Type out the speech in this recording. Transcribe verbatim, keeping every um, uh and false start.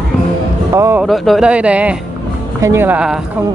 Ồ, đội đội đây nè. Hình như là không.